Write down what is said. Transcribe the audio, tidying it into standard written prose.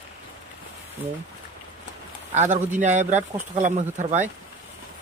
आदारखौ दिनै आइया बिराद खस्थ' खालामनो होथारबाय।